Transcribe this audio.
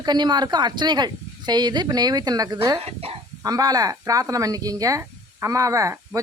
கன்னிமாருக்கு அர்ச்சனைகள் செய்து இப்போ நெய்வேத்தியம் நடக்குது. அம்பாவை பிரார்த்தனை பண்ணிக்கிங்க. அம்மாவை.